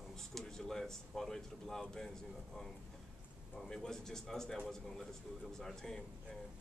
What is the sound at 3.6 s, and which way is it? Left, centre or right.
Speech, centre.